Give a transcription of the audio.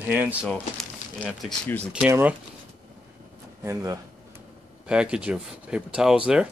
Hand, so you have to excuse the camera and the package of paper towels there.